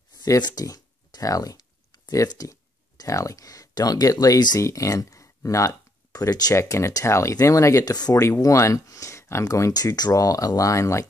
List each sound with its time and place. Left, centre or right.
0.2 s speech: left
4.6 s speech: left
6.5 s speech: left
7.8 s speech: left
8.1 s speech: left